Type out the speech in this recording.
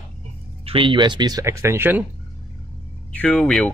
Three USB extension. Two will